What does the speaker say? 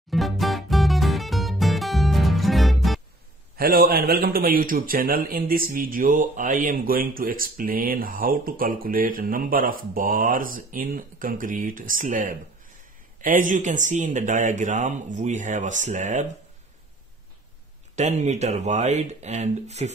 Hello and welcome to my YouTube channel. In this video, I am going to explain how to calculate number of bars in concrete slab. As you can see in the diagram, we have a slab 10 meter wide and